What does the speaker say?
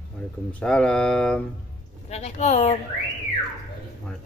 Waalaikumsalam. Assalamualaikum.